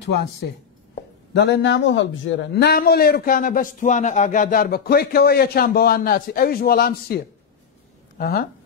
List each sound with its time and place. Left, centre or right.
1.3 s a man's voice: left
8.2 s a man's voice: left